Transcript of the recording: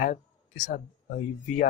Have के साथ we.